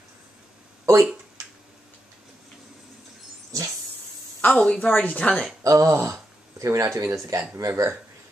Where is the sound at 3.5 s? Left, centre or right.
Right.